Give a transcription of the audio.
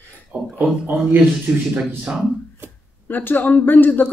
On jest rzeczywiście taki sam? Znaczy on będzie do